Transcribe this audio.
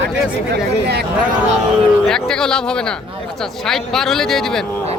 এক টাকাও লাভ হবে না। আচ্ছা, 60 পার হলে দিয়ে দিবেন।